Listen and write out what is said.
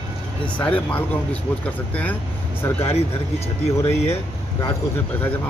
इन सारे माल को हम डिस्पोज कर सकते हैं। सरकारी धन की क्षति हो रही है, राजकोष में पैसा जमा।